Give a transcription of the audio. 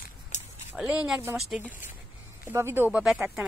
A lényeg, de most így ebbe a videóba betettem.